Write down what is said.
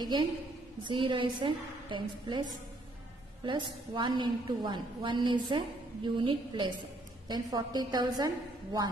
Again 0 is a tens place plus 1 into 1, 1 is a unit place. Then 40,001.